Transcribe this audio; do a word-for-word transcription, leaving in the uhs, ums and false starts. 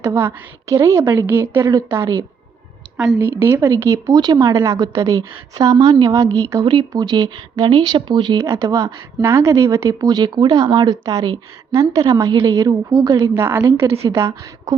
ಅಥವಾ ಕೆರೆಯ ಬಳಿಗೆ ತೆರಳುತ್ತಾರೆ. ಅಲ್ಲಿ ದೇವರಿಗೆ ಪೂಜೆ ಮಾಡಲಾಗುತ್ತದೆ. ಸಾಮಾನ್ಯವಾಗಿ ಗೌರಿ ಪೂಜೆ, ಗಣೇಶ ಪೂಜೆ ಅಥವಾ ನಾಗದೇವತೆ ಪೂಜೆ ಕೂಡ ಮಾಡುತ್ತಾರೆ. ನಂತರ ಮಹಿಳೆಯರು ಹೂಗಳಿಂದ ಅಲಂಕರಿಸಿದ.